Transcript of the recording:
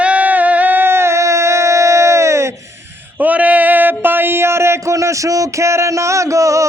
ওরে পাইয়ারে কোন সুখের নাগর।